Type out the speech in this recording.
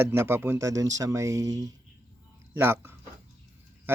Na papunta dun sa may lock.